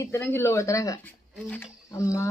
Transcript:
ꯅꯪꯁꯨ ꯂꯧꯔꯣ 10 ꯈꯛ꯫ ꯑꯃ꯫